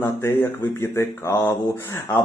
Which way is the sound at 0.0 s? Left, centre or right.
Left.